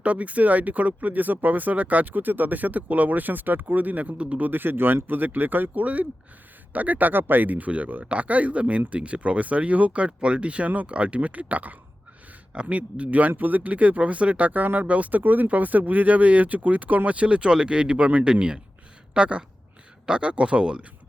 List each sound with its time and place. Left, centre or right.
0.0 s speech: right
4.4 s speech: right
5.1 s speech: right
8.0 s speech: right
10.1 s speech: right
12.6 s speech: right
13.6 s speech: right
14.8 s speech: right
15.2 s speech: right
15.4 s speech: right
17.2 s speech: right
18.3 s speech: right